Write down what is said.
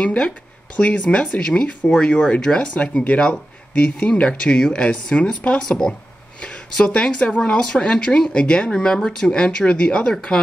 Deck, please message me for your address and I can get out the theme deck to you as soon as possible. So thanks everyone else for entering. Again, remember to enter the other